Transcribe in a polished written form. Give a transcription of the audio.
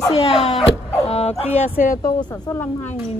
Xe Kia Cerato sản xuất năm 2000.